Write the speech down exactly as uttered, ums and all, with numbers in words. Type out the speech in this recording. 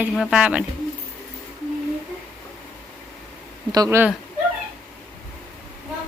เมื่อป้าบัดนี้ ตกเลย.